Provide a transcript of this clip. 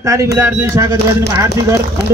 ताली बजाएर चाहिँ स्वागत गरिदिनु हार्दिक।